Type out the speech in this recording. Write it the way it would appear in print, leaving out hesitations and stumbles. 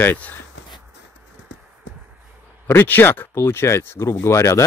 Рычаг получается, грубо говоря, да?